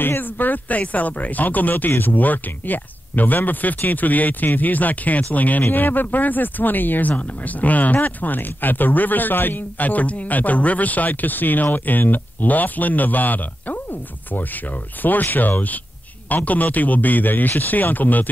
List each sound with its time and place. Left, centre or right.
0.0 s speech: left